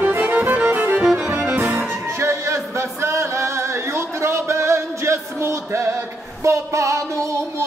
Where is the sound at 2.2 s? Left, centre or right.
Right.